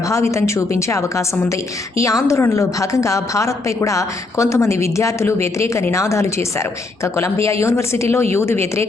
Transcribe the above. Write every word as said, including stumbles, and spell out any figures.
ప్రభావితం చూపించే అవకాశం ఉంది. ఈ ఆందోళనలో భాగంగా భారత్పై కూడా కొంతమంది విద్యార్థులు వ్యతిరేక నినాదాలు చేశారు. ఇక కొలంబియా యూనివర్సిటీలో యూదు వ్యతిరేక.